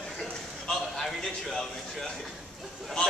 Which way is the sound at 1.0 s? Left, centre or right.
Centre.